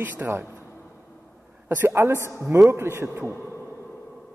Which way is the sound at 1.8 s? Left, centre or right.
Right.